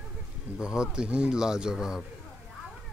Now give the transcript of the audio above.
बहुत ही लाजवाब।